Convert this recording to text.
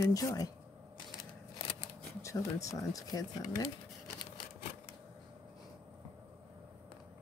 Enjoy. Children's Salon's kids on there.